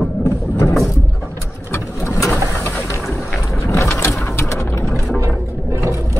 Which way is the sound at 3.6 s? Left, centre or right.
Left.